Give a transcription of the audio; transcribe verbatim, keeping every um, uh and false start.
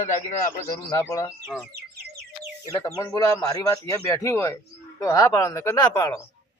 દાગીના આપણે જરૂર ના પડે. હા. એટલે તમને બોલા, મારી વાત એ બેઠી હોય તો હા પાડો, નકર ના પાડો.